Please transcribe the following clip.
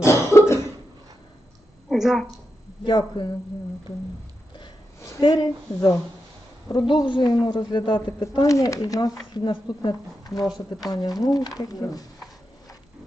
За. Дякую, Надія Анатоліївна. 4 за. Продовжуємо розглядати питання. І в нас наступне ваше питання знову ж таки.